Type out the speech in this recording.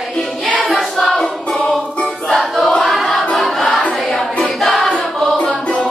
И не зашла умом, зато она богатая, приданым полон.